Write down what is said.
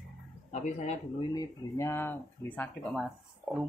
Tapi saya dulu ini belinya beli sakit kok, Mas.